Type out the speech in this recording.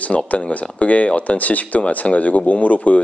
수는 없다는 거죠. 그게 어떤 지식도 마찬가지고 몸으로 보여.